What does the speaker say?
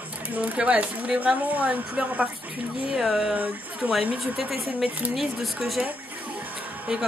Donc voilà, si vous voulez vraiment une couleur en particulier, dites-moi. À la limite, je vais peut-être essayer de mettre une liste de ce que j'ai. Et comme